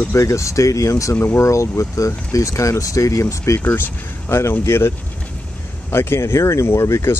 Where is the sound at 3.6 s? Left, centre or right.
Left.